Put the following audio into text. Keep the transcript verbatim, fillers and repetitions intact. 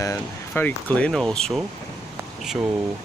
And very clean also. So.